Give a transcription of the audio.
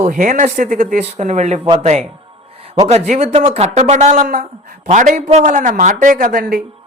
హీనస్థితికి తీసుకుని వెళ్ళిపోతాయి. ఒక జీవితము కట్టబడాలన్నా పాడైపోవాలన్న మాటే కదండి.